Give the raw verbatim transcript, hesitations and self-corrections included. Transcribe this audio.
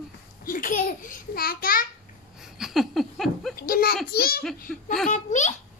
Look at Naka. Ginachi. Look at me.